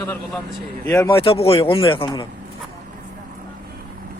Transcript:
Kadar kullandı şeyi. Diğer maytabı koyuyor, onu da yakamına.